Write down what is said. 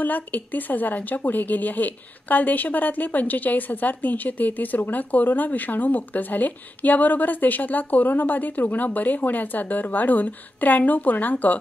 9,31,000च्या पुढे गेली आहे. काल देशभरातले 45,333 रुग्ण कोरोना विषाणू मुक्त झाले. याबरोबरच देशातला कोरोनाबाधित रुग्ण बरे होण्याचा दर वाढून 93.